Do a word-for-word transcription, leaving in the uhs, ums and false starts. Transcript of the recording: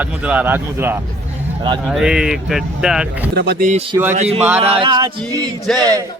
राजमुद्रा, राजमुद्रा, राजमुद्रा. अरे कडक. छत्रपती शिवाजी महाराज की जय.